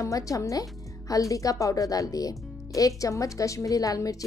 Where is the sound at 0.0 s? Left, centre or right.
Left.